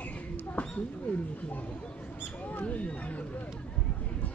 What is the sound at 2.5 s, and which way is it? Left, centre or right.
Mouse, left.